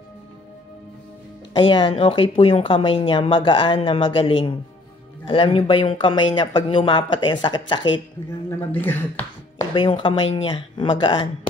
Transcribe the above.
Ayan, okay po yung kamay niya. Magaan na magaling. Alam niyo ba yung kamay niya pag numapat ay sakit-sakit? Hanggang na mabigat. Iba yung kamay niya, magaan.